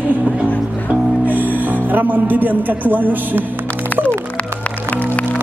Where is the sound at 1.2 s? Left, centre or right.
Right.